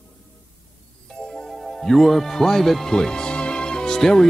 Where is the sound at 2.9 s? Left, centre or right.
Centre.